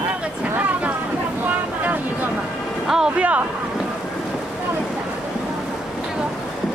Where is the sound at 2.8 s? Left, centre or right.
Centre.